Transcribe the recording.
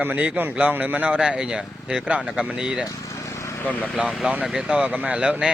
မၞိဟ်ကၠောန်ဂၠံင်နွံမၞိဟ်ရ အ်ညး ဟွံကြုက်နကမၞိဟ်ရ ကၠောန်မဂၠံင် ဂၠံင်နဂွံတုဲကမလဵုနဲ။